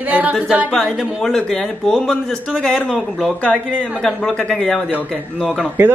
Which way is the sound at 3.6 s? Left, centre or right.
Centre.